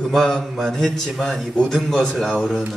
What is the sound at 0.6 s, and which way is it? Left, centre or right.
Speech, centre.